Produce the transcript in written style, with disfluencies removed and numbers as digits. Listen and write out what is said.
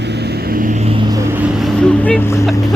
Supreme court.